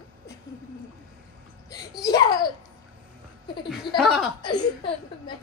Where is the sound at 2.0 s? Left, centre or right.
Centre.